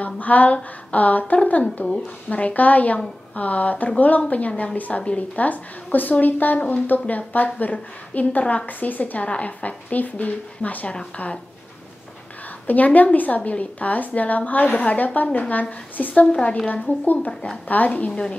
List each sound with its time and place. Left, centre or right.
0.0 s a sound: left
0.9 s a woman's voice: left
9.2 s a woman's voice: left
12.6 s a woman's voice: left
13.4 s a woman's voice: left
16.0 s a woman's voice: left
16.3 s a woman's voice: left
16.6 s a woman's voice: left